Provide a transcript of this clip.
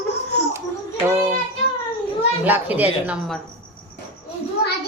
તો લખી દેજો નંબર.